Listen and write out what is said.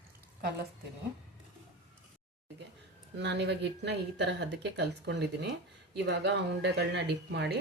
ಕಲಿಸ್ತೀನಿ. ನಾನಿವಾಗ ಹಿಟ್ಟನ್ನ ಈ ಥರ ಹದಕ್ಕೆ ಕಲಿಸ್ಕೊಂಡಿದ್ದೀನಿ. ಇವಾಗ ಆ ಉಂಡೆಗಳನ್ನ ಡಿಪ್ ಮಾಡಿ.